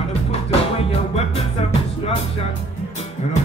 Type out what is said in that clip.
Put away your weapons of destruction. And